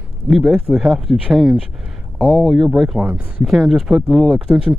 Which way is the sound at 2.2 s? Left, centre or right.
Centre.